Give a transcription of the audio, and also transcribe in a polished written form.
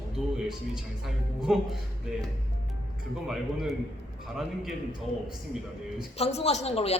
저도 열심히 잘 살고 네, 그거 말고는 바라는 게 더 없습니다. 네. 방송하시는 걸로.